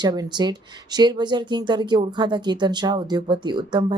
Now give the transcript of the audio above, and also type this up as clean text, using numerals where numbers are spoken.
શેઠ, શેરબજાર કિંગ તરીકે ઓળખાતા કેતન શાહ, ઉદ્યોગપતિ ઉત્તમભાઈ.